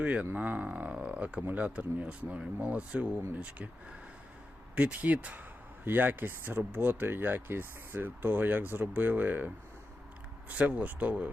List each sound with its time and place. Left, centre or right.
0.0 s speech: centre
4.7 s speech: right
10.5 s speech: right